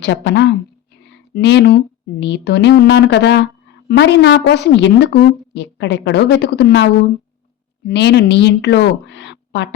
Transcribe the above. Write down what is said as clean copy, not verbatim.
చెప్పనా? నేను నీతోనే ఉన్నాను కదా, మరి నా కోసం ఎందుకు ఎక్కడెక్కడో వెతుకుతున్నావు? నేను నీ ఇంట్లో.